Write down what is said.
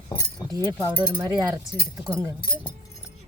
அப்படியே பவுடர் மாதிரி அரைச்சி எடுத்துக்கோங்க.